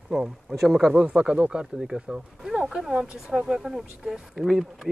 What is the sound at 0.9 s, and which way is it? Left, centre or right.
Speech, centre.